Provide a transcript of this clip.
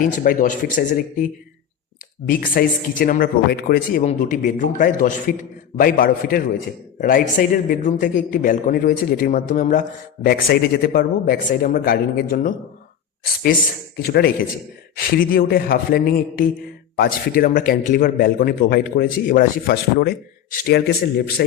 Inch by 10 fit সাইজের একটি big size kitchen আমরা প্রোভাইড করেছি এবং দুটি বেডরুম প্রায় 10 ফিট বাই 12 ফিটের রয়েছে। রাইট সাইডের বেডরুম থেকে একটি ব্যালকনি রয়েছে, যেটির মাধ্যমে আমরা ব্যাক সাইডে যেতে পারবো। ব্যাক সাইডে আমরা গার্ডেনিংয়ের জন্য স্পেস কিছুটা রেখেছি। সিঁড়ি দিয়ে উঠে হাফ ল্যান্ডিং একটি 5 ফিটের আমরা cantilever balcony provide করেছি। এবার আসি ফার্স্ট ফ্লোরে। স্টেয়ার কেসের লেফট সাইড।